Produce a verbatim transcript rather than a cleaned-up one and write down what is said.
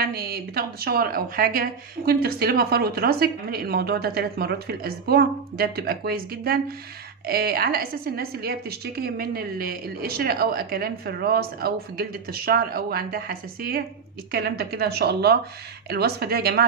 يعني بتاخدي شاور أو حاجة، ممكن تغسلي بها فروه راسك. اعملي الموضوع ده ثلاث مرات في الأسبوع، ده بتبقى كويس جدا. آه على أساس الناس اللي هي بتشتكي من القشرة أو اكلان في الراس أو في جلده الشعر أو عندها حساسية، الكلام ده كده ان شاء الله. الوصفة دي يا جماعة.